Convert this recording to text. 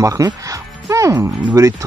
Machen. Über die